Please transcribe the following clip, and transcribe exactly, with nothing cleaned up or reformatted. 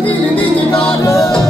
Vielen niet.